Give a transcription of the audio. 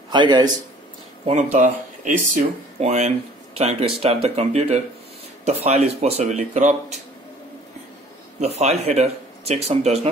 Hi guys, one of the issue when trying to start the computer, the file is possibly corrupt. The file header checksum does not